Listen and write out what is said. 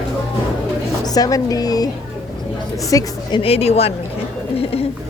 76 and 81. Okay.